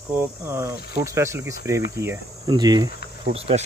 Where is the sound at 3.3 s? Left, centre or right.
Right.